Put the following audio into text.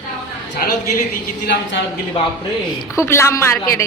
चालत गेली ती, किती लांब चालत गेली, बापरे. खूप लांब मार्केट आहे.